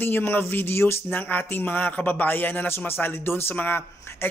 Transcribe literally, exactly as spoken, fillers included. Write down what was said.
Yung mga videos ng ating mga kababayan na sumasali doon sa mga.